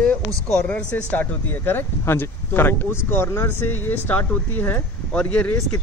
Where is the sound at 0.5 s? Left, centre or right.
Centre.